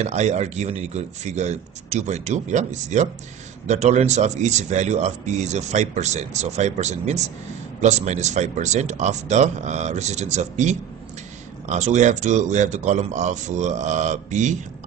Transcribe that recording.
And I are given in figure 2.2. Yeah, it's there. The tolerance of each value of P is 5%. So 5% means plus minus 5% of the resistance of P. So we have the column of P.